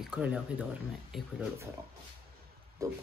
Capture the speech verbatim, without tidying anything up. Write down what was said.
Piccolo Leo che dorme e quello lo farò dopo.